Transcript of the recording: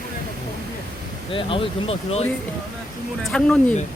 네, 아버지 금방 들어가겠습니다. 장로님.